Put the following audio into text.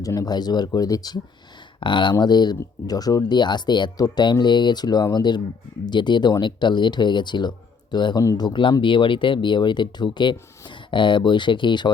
জন্য voice over করে দিচ্ছি। আর আমাদের যশোর দিয়ে আসতে এত টাইম লেগে গেছিলো, আমাদের যেতে যেতে অনেকটা লেট হয়ে গেছিলো। তো এখন ঢুকলাম বিয়েবাড়িতে। বিয়েবাড়িতে ঢুকে বৈশাখী সবাই।